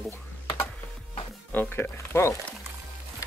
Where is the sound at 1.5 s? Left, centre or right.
Left.